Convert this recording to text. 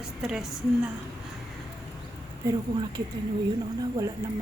3 na. Pero kung nakita nyo yun, oh, na wala na.